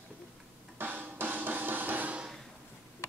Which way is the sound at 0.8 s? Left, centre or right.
Right.